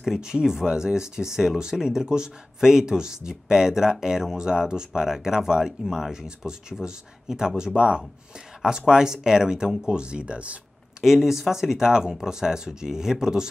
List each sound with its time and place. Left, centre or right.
0.0 s speech: centre
11.0 s speech: centre